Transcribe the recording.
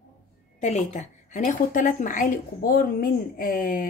3. هناخد 3 معالق كبار من.